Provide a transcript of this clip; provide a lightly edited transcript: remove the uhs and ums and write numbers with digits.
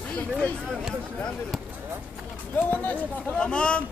Tamam.